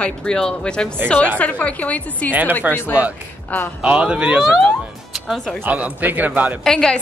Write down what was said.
Hype reel, which I'm so excited for. I can't wait to see. And the first look. All the videos are coming. I'm so excited. I'm thinking about it. And guys,